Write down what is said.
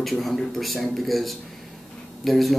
200% because there is no